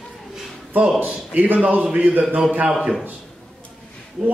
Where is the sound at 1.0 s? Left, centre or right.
Right.